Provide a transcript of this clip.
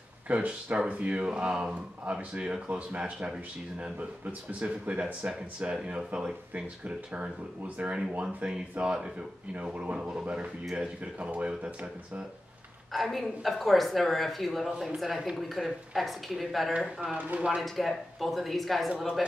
Coach, start with you. Obviously, a close match to have your season end, but specifically that second set, it felt like things could have turned. Was there any one thing you thought if it would have went a little better for you guys, you could have come away with that second set? I mean, of course, there were a few little things that I think we could have executed better. We wanted to get both of these guys a little bit